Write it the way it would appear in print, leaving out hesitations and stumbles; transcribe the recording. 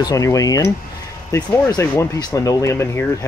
On your way in. The floor is a one-piece linoleum in here. It